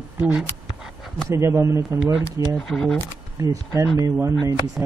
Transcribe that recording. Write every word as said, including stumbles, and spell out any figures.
To, उसे जब हमने कन्वर्ट किया तो वो बेस टेन में one ninety seven.